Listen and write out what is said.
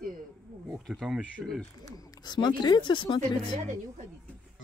Ух ты, там еще есть. Смотрите, смотрите.